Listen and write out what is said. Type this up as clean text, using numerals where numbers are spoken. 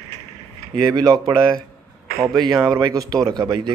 ये भी लॉक पड़ा है। और भाई यहाँ पर भाई कुछ तो रखा भाई।